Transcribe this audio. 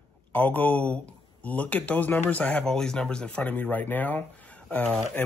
I'll go look at those numbers. I have all these numbers in front of me right now. And